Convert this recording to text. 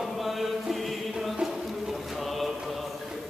Maltina.